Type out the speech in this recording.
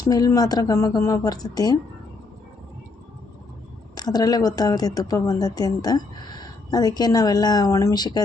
Smell ಮಾತ್ರ ಘಮ ಘಮ ಬರ್ತೈತಿ, ಅದರಲ್ಲೇ ಗೊತ್ತಾಗುತ್ತೆ ತುಪ್ಪ ಬಂದತಿ ಅಂತ. ಅದಕ್ಕೆ ನಾವೆಲ್ಲ ಒಣಮೆಣ್ಸಿನ್ಕಾಯಿ.